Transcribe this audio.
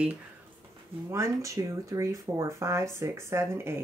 1, 2, 3, 4, 5, 6, 7, 8.